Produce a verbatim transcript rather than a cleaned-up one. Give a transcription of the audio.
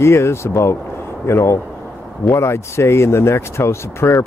Ideas about, you know, what I'd say in the next House of Prayer.